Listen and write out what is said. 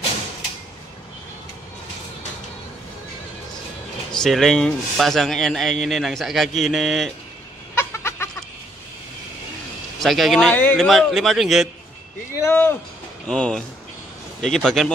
Siling pasang NE ini nang sak kakine. Sak kakine 5 ringgit. Iki lho. Oh. Iki bagian.